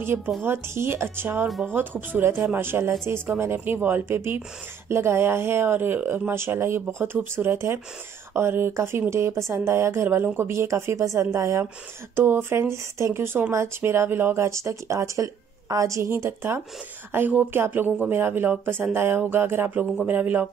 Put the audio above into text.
ये बहुत ही अच्छा और बहुत खूबसूरत है माशाल्लाह से। इसको मैंने अपनी वॉल पे भी लगाया है और माशाल्लाह ये बहुत खूबसूरत है और काफ़ी मुझे ये पसंद आया, घर वालों को भी ये काफ़ी पसंद आया। तो friends thank you so much. मेरा व्लॉग आज यहीं तक था। I hope कि आप लोगों को मेरा व्लॉग पसंद आया होगा। अगर आप लोगों को मेरा व्लॉग